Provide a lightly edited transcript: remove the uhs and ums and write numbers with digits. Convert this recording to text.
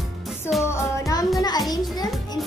So now I'm gonna arrange them in